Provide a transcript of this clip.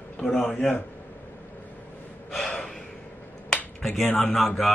But yeah. Again, I'm not God.